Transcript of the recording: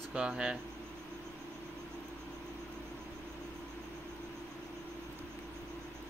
का है।